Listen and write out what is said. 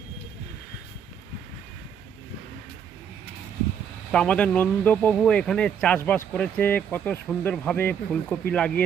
তো আমাদের নন্দপ্রভু এখানে চাষবাস করেছে, কত সুন্দরভাবে ফুলকপি লাগিয়ে।